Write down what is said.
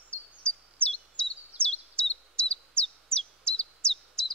(no speech)